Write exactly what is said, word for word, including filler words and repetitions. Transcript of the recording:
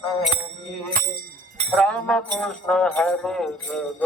Hari Ramakrishna Hari.